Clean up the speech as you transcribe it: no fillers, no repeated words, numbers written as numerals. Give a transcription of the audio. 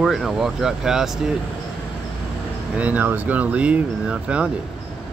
And I walked right past it, and then I was gonna leave, and then I found it.